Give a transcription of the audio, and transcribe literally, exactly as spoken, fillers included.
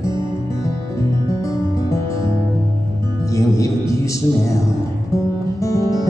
Yeah, we would do some out.